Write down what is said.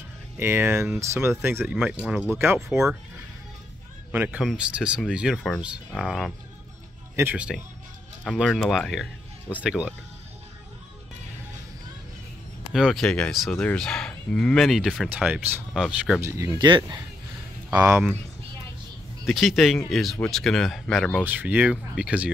and some of the things that you might want to look out for when it comes to some of these uniforms. Interesting. I'm learning a lot here. Let's take a look. Okay guys, so there's many different types of scrubs that you can get. The key thing is what's going to matter most for you because of your